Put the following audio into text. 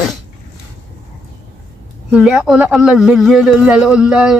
Hindi ako nakamag-video doon sa loob ng